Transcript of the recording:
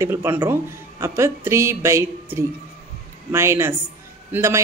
பண்ணுறோம். அப்போ 3 by 3 minus இந்த.